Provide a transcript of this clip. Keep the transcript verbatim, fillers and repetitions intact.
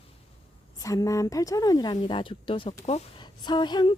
삼만 팔천 원이랍니다. 죽도석곡 서향.